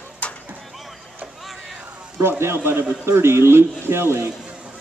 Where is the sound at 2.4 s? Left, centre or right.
Right.